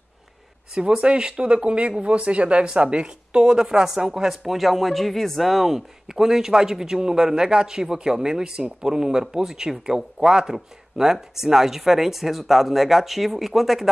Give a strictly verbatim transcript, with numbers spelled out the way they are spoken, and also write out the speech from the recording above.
Se você estuda comigo, você já deve saber que toda fração corresponde a uma divisão. E quando a gente vai dividir um número negativo aqui, ó, menos cinco, por um número positivo, que é o quatro, né? Sinais diferentes, resultado negativo. E quanto é que dá?